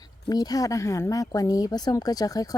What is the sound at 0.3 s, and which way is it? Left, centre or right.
Speech, centre.